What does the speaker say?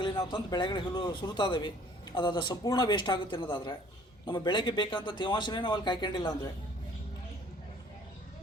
ನಾವು ತಂದು ಬೆಳೆಗಳಿಗೆ ಹುಲ್ಲು ಸುರುತ್ತಾ ಇದ್ದೀವಿ, ಅದು ಸಂಪೂರ್ಣ ವೇಸ್ಟ್ ಆಗುತ್ತೆ ಅನ್ನೋದಾದರೆ, ನಮ್ಮ ಬೆಳೆಗೆ ಬೇಕಾದಂಥ ತೇವಾಂಶನೇ ನಾವು ಅಲ್ಲಿ ಕಾಯ್ಕೊಂಡಿಲ್ಲ ಅಂದರೆ.